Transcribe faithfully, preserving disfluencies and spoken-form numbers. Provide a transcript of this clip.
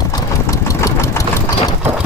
(no speech)